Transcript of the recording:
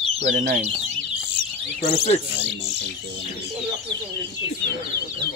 29. 26.